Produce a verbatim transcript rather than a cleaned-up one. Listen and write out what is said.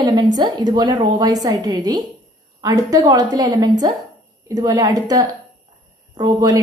Elements ഇതുപോലെ raw vice ആയിട്ട് എഴുതി, അടുത്ത കോളത്തിലെ എലമെന്റ്സ് ഇതുപോലെ അടുത്ത റോ പോലെ.